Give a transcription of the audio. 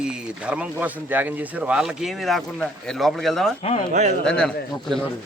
ఈ ధర్మం కోసం త్యాగం చేశారు. వాళ్ళకి ఏమీ రాకుండా లోపలికి వెళ్దామా? రండి అన్న.